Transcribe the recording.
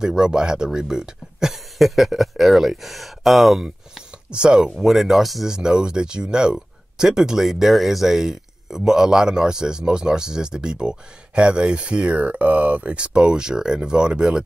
The robot had to reboot early. So when a narcissist knows that you know, typically there is a lot of narcissists, most narcissistic people have a fear of exposure and vulnerability.